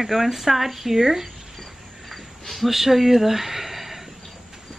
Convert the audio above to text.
Go inside here. We'll show you the